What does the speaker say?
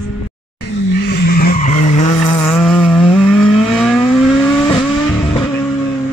(no speech)